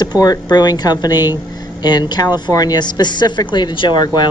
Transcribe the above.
Support Brewing Company in California, specifically to Joe Arguello.